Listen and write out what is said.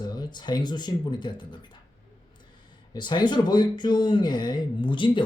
사형수 신분이 되었던 겁니다. 사형수로 복역 중에 무진대.